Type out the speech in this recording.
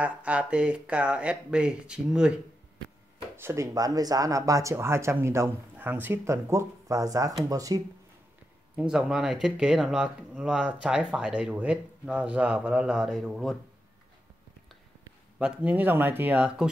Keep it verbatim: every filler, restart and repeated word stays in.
a tê ca ét bê chín mươi. Sơn Đỉnh bán với giá là ba triệu hai trăm nghìn đồng, hàng ship toàn quốc và giá không bao ship. Những dòng loa này thiết kế là loa loa trái phải đầy đủ hết, loa R và loa L đầy đủ luôn. Và những cái dòng này thì công.